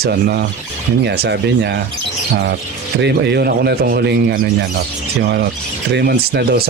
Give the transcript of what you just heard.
No? Yun nga, sabi niya, ayun ako na itong huling ano niya, no? Yung ano, 3 months na daw sa